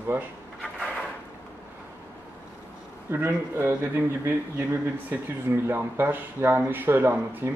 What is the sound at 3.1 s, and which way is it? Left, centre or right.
Speech, right.